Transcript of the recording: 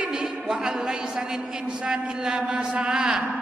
Ini wa allaisa lil insan illa ma sa'a.